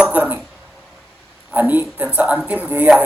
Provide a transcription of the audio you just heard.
करणे आणि त्यांचा अंतिम ध्येय आहे.